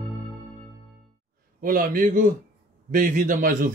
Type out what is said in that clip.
Olá, amigo, bem-vindo a mais um